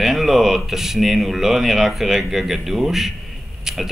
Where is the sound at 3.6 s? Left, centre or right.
Centre.